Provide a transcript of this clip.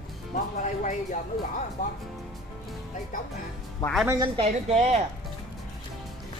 Bon qua đây quay giờ mới rõ Bon. Đây trống nè. Mãi mấy nhánh cây nó che.